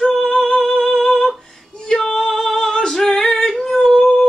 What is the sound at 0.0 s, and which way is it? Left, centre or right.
Music, centre.